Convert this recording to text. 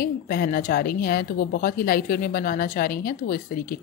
पहनना चाह रही हैं, तो वो बहुत ही लाइट वेट में बनवाना चाह रही हैं, तो वो इस तरीके।